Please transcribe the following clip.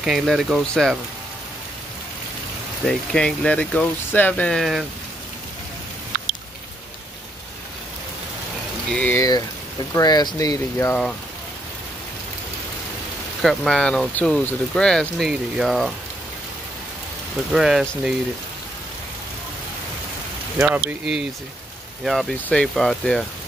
Can't let it go 7. They can't let it go 7. Yeah, the grass needed, y'all. Cut mine on Tuesday. The grass needed, y'all. The grass needed. Y'all be easy. Y'all be safe out there.